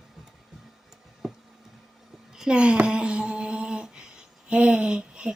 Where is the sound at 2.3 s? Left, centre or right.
Centre.